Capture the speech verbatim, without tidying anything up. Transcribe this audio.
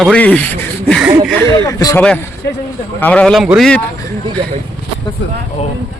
গরিব সবাই, আমরা হলাম গরিব।